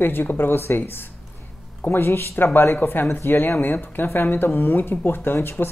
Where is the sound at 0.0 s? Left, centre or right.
Left.